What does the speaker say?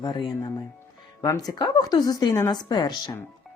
Тваринами. Вам цікаво, хто зустріне нас першим?